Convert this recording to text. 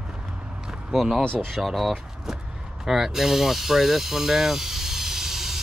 Little nozzle shot off. All right, then we're gonna spray this one down.